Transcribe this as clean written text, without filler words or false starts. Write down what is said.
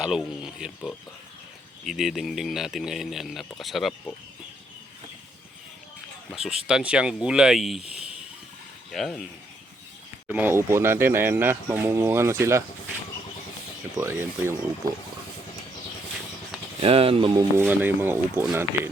Talong, yan po. Ididingding natin ngayon yan. Napakasarap po. Masustansyang gulay. Yan. Yung mga upo natin, ayan na, mamumunga na sila. Ayan po yung upo. Yan, mamumunga na yung mga upo natin.